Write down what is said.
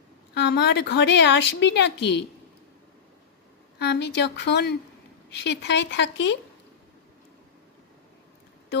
আমার ঘরে আসবি নাকি? আমি যখন সেথায় থাকি।